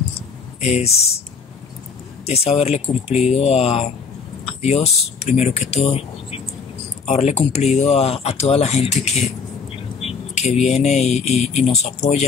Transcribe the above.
Es haberle cumplido a Dios, primero que todo, haberle cumplido a toda la gente que viene y nos apoya.